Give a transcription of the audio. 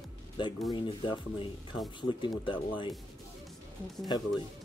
That green is definitely conflicting with that light heavily.